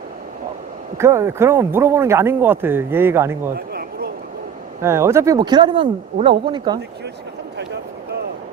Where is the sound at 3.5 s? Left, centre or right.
Right.